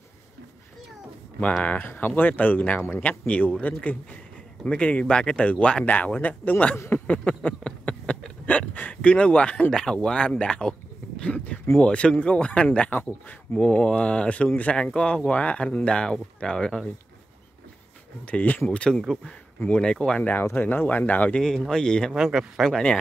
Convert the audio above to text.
Mà không có cái từ nào mà nhắc nhiều đến cái mấy cái ba cái từ hoa anh đào hết đó, đúng không? Cứ nói hoa anh đào, hoa anh đào. Mùa xuân có hoa anh đào, mùa xuân sang có hoa anh đào. Trời ơi, thì mùa xuân mùa này có hoa anh đào thôi, nói hoa anh đào chứ nói gì phải không cả nhà.